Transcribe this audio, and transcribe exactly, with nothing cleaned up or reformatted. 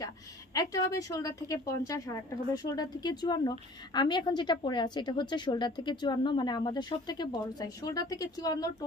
একটা হবে শোল্ডার থেকে পঞ্চাশ আর একটা হবে শোল্ডার থেকে চুয়ান্ন। আমি এখন যেটা পরে আছি এটা হচ্ছে শোল্ডার থেকে চুয়ান্ন, মানে আমাদের সব থেকে বড় সাইজ শোল্ডার থেকে চুয়ান্ন।